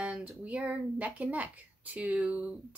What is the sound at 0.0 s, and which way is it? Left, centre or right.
Speech, right.